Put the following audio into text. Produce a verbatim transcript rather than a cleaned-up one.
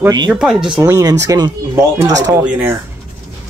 What, you're probably just lean and skinny. Multi-billionaire.